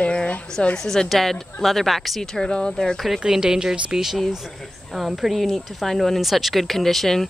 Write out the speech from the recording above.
There. So this is a dead leatherback sea turtle. They're a critically endangered species. Pretty unique to find one in such good condition.